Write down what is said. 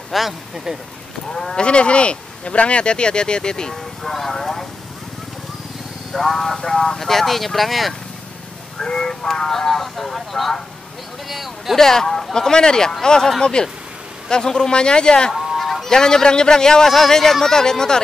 Bang. Ke sini, sini. Nyebrangnya hati-hati, hati-hati, hati-hati. Hati-hati nyebrangnya. Udah, mau kemana dia? Awas, awas mobil. Langsung ke rumahnya aja. Jangan nyebrang-nyebrang. Ya awas, awas, saya lihat motor, lihat motor.